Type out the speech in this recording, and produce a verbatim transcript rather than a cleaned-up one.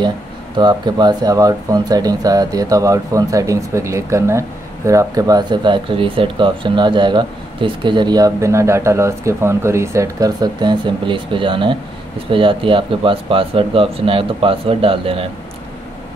तो आपके पास about phone settings आ जाती है, तो about phone settings पे क्लिक करना है। फिर आपके पास फैक्ट्री रीसेट का ऑप्शन आ जाएगा। तो इसके ज़रिए आप बिना डाटा लॉस के फ़ोन को रीसेट कर सकते हैं। सिंपली इस पर जाना है, इस पर जाती है आपके पास पासवर्ड का ऑप्शन आएगा तो पासवर्ड डाल देना है।